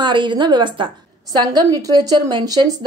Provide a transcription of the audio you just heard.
മാറിയിരുന്ന വ്യവസ്ഥ. Sangam literature mentions.